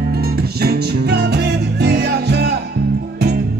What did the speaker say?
Gente pra ver e viajar.